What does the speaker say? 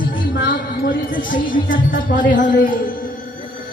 মা মরেছে সেই বিচারটা পরে হবে।